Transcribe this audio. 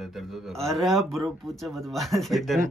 दर्द हो। अरे ब्रो पूछो मत बात।